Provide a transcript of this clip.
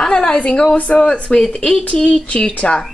Analysing all sorts with ETtutor.